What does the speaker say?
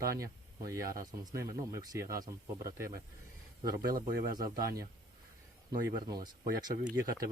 Завдання. Ну, я разом з ними, ну, ми всі разом, побратими, зробили бойове завдання, ну і вернулися. Бо якщо їхати